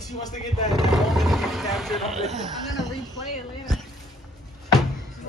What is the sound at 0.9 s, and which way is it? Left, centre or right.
Speech, centre.